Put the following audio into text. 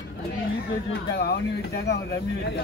ஈ பேசி விட்டாங்க, அவனையும் விட்டாங்க, அவன் ரம்மி விட்டாங்க.